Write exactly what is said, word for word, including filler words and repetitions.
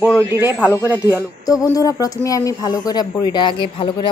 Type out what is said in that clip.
বড়িটিরে ভালো করে ধুয়ালো। তো বন্ধুরা, প্রথমে আমি ভালো করে বড়িটা আগে ভালো করে।